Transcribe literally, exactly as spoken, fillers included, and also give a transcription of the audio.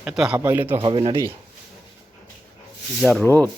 এত হাঁপাইলে তো হবে না রে, যা রোদ।